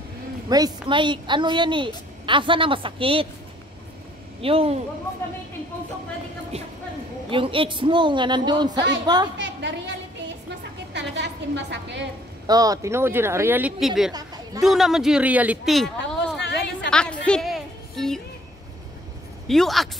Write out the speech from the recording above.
May ano yan eh, asa na masakit. Yung Huwag mong gamitin puso, pwede ka masaktan. Yung ex mo nga nandoon sa iba. Ay, The reality is masakit talaga, as in masakit. Oh, tinuod yun na reality bir. Doon naman yung reality. Tapos na ay Accept. You accept.